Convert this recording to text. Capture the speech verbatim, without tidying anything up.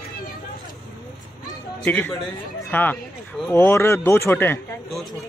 ठीक है, बड़े हैं। हाँ, और दो छोटे हैं। दो छोटे।